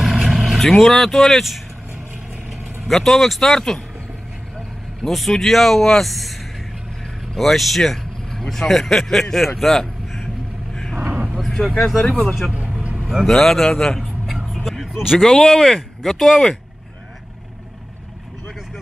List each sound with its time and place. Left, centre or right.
0.1 s vehicle: centre
0.6 s speech: centre
2.9 s speech: centre
5.0 s speech: centre
7.3 s speech: centre
9.8 s vehicle: centre
11.0 s vehicle: right
11.3 s vehicle: centre
11.8 s speech: centre
12.5 s vehicle: right
13.2 s speech: centre
13.9 s vehicle: centre
15.1 s speech: centre